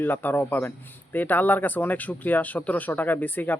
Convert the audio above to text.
তারাও পাবেন। তো এটা আল্লাহর কাছে অনেক শুক্রিয়া। 1700 টাকা বেসিক।